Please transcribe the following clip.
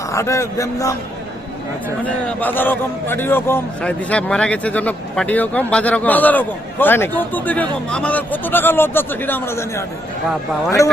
হাটে গেমদাম। মানে বাজারও কম, পাটিও কম। সাইদি সাহেব মারা গেছে জন্য পার্টিও কম, বাজারও কম। বাজারও কম। তাই নাকি? চতুর্দিকে কম। আমাদের কত টাকা লস যাচ্ছে সেটা আমরা জানি হাটে। বাবা, অনেক।